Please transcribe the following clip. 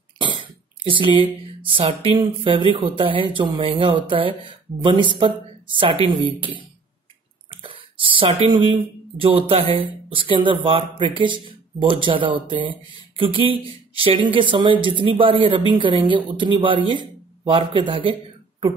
इसलिए satin fabric होता है जो महंगा होता है बनिस्पत साटिन वीव के। साटिन वीव जो होता है उसके अंदर वार्प ब्रेकेज बहुत ज्यादा होते हैं, क्योंकि शेडिंग के समय जितनी बार ये रबिंग करेंगे उतनी बार ये वार्प के धागे।